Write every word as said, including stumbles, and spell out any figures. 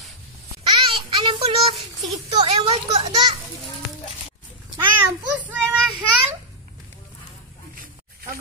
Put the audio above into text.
Ah, enam puluh segitu yang buat tak. Mampus, mahal.